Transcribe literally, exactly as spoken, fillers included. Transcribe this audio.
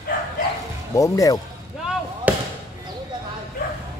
Bốn đều.